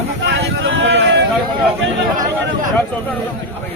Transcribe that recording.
420, 420.